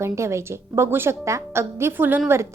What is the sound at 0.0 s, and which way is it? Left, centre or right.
A woman's voice, right.